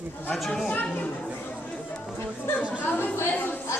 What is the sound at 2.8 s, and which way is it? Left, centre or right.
Speech, left.